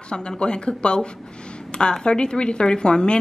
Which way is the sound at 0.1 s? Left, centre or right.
Left.